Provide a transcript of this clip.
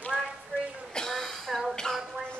Black, green, and black felt on.